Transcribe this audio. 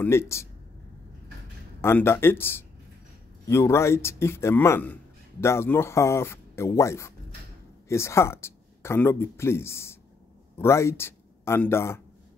It. Under it, you write, if a man does not have a wife, his heart cannot be pleased. Right under.